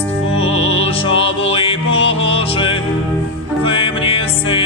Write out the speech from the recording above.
Stwórz, o mój Boże, we mnie.